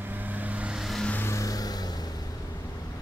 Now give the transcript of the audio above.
(no speech)